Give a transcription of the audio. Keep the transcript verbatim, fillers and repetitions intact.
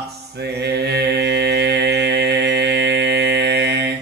เส